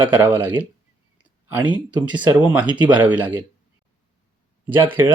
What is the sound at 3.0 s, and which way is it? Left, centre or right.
Speech, centre.